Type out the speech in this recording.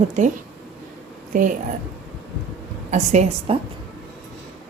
होते ते असे असतात.